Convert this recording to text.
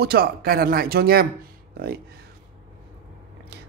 Trợ cài đặt lại cho anh em. Đấy.